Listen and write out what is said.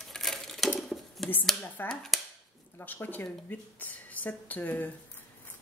Décidé de la faire. Alors, je crois qu'il y a 8, 7.